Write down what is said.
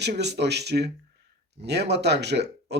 Rzeczywistości nie ma także.